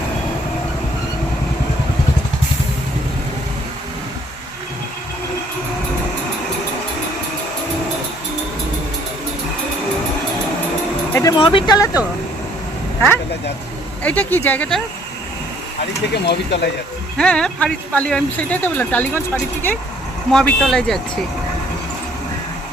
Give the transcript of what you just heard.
এটা মহাবীরতলা তো? হ্যাঁ, এটা কি জায়গাটা? ফাঁড়ি থেকে মহাবীরতলায় যাচ্ছে। হ্যাঁ, ফাঁড়ি পালি, আমি সেটাই তো বললাম, টালিগঞ্জ ফাঁড়ি থেকে মহাবীরতলায় যাচ্ছি।